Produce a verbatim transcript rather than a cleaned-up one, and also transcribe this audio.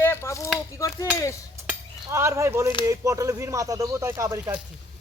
বাবু, কি করছিস? আর ভাই বলিনি, এই পটলে ভিড় মাথা দেবো, তাই কাবাডি কাটছি।